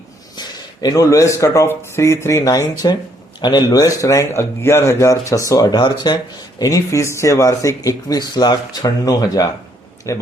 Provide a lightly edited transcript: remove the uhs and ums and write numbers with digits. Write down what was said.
એનું lowest cut off 339 છે અને લોએસ્ટ રેન્ક 11,618 છે. એની ફીસ છે વાર્ષિક 21,96,000. એટલે.